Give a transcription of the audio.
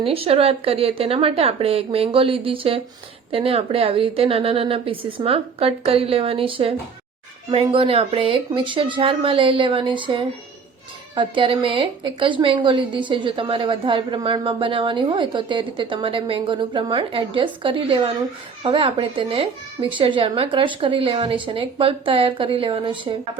ની શરૂઆત કરીએ. તેના માટે આપણે એક મેંગો લીધી છે. તેને આપણે આવી રીતે નાના નાના પીસીસમાં કટ કરી લેવાની છે. મેંગોને આપણે એક મિક્સર જારમાં લઈ લેવાની છે. અત્યારે મેં એક જ મેંગો લીધી છે. જો તમારે વધારે પ્રમાણમાં બનાવવાની હોય તો તે રીતે તમારે મેંગોનું પ્રમાણ એડજસ્ટ કરી લેવાનું. હવે આપણે તેને મિક્સર જારમાં ક્રશ કરી લેવાની છે અને એક પલ્પ તૈયાર કરી લેવાનો છે.